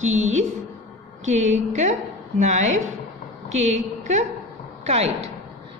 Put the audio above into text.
Keys, cake, knife, cake, kite.